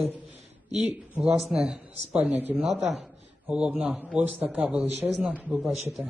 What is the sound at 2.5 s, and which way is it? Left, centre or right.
Speech, centre.